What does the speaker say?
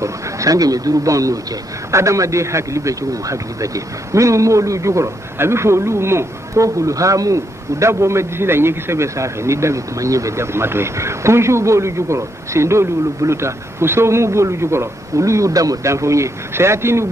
San 500 b'anw n'o cɛ. Adamaden hakili bɛ cogo min, hakili bɛ ten. Minnu b'olu jukɔrɔ, a bɛ fɔ olu ma ko huluhamu. U da bɔ bɛ disi la, ɲɛkisɛ bɛ sanfɛ, ni da bɛ kuma, ɲɛ bɛ da kuma tɔ ye. Kunsiw b'olu jukɔrɔ, sen t'olu bolo ta. Musow b'olu jukɔrɔ, olu y'u damɔ danfɛnw ye. Sayatiniw.